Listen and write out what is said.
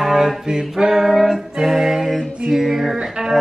Happy birthday, dear.